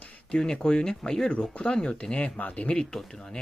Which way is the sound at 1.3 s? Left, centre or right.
Left.